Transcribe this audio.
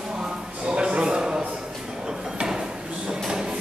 Pronto.